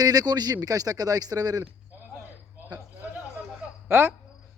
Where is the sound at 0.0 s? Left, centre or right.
Right.